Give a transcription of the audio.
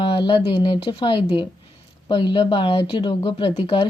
बाळाला देण्याचे फायदे. पहिलं, बाळाची रोगप्रतिकार.